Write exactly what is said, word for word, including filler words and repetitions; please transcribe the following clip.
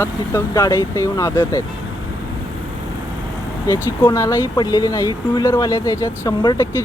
तिथं गाड्या इथं येऊन आदळत आहेत. याची कोणालाही पडलेली नाही. टू व्हीलरवाल्याचा याच्यात शंभर टक्के.